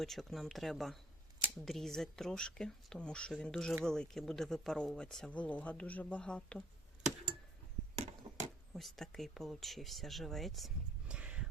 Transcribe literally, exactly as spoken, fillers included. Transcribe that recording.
Нам треба відрізати трошки, тому що він дуже великий, буде випаровуватися волога дуже багато. Ось такий получився живець.